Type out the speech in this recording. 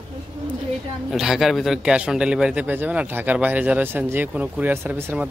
ঢাকার ভিতরে cash on ডেলিভারিতে পেয়ে যাবেন, আর ঢাকার বাইরে যারা আছেন যে কোনো কুরিয়ার সার্ভিসের মাধ্যমে।